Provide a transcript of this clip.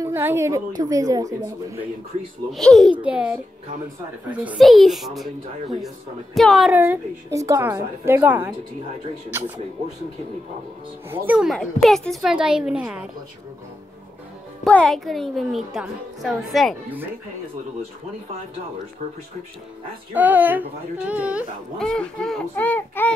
Not here to visit us today. He's dead. He's deceased. His daughter is gone. They're gone. They were my bestest friends I even had. But I couldn't even meet them. So thanks. You may pay as little as $25 per prescription. Ask your healthcare provider today about once weekly Ozempic.